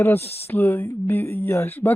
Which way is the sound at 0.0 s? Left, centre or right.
Left.